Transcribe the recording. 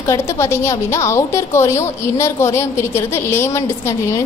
அடுத்து பார்த்தீங்க அப்படின்னா அவுட்டர் கோரையும் இன்னர் கோரையும் பிரிக்கிறது லேமன் டிஸ்கண்டினியூ.